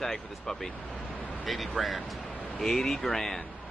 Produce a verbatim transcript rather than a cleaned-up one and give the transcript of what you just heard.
Tag for this puppy? eighty grand. eighty grand.